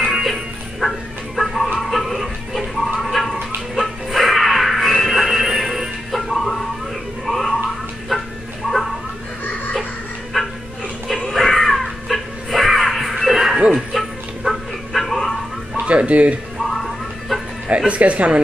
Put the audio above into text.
Whoa. Watch out, dude. Alright, this guy's kind of